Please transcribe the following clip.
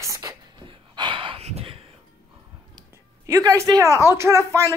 You guys stay here. I'll try to find the